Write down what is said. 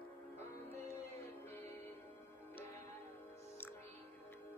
On that.